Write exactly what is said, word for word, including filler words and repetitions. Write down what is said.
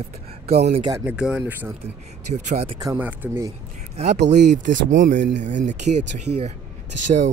Gone and gotten a gun or something to have tried to come after me. I believe this woman and the kids are here to show.